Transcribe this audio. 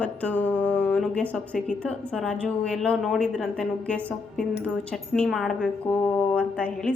ಇವತ್ತು ನುಗ್ಗೆ ಸೊಪ್ಪು ಸಿಕ್ಕಿತ್ತು. ಸೊ ರಾಜು ಎಲ್ಲೋ ನೋಡಿದ್ರಂತೆ ನುಗ್ಗೆ ಸೊಪ್ಪಿಂದು ಚಟ್ನಿ ಮಾಡಬೇಕು ಅಂತ ಹೇಳಿ.